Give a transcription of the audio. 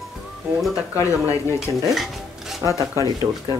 3 തക്കാളി നമ്മൾ അരിഞ്ഞു വെച്ചിട്ടുണ്ട്. ആ തക്കാളി ഇട്ട് കൊടുക്കുക.